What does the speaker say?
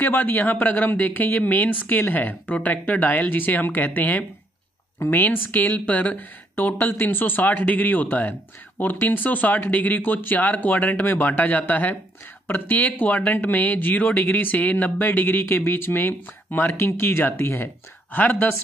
के बाद यहाँ पर अगर हम देखें, ये मेन स्केल है, प्रोट्रैक्टर डायल जिसे हम कहते हैं। मेन स्केल पर टोटल 360 डिग्री होता है और 360 डिग्री को 4 क्वाड्रेंट में बांटा जाता है। प्रत्येक क्वाड्रेंट में 0 डिग्री से 90 डिग्री के बीच में मार्किंग की जाती है। हर 10